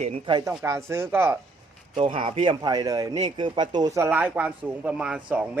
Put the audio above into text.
เห็นใครต้องการซื้อก็ โทรหาพี่อำไพเลย นี่คือประตูสไลด์ความสูงประมาณ 2 เม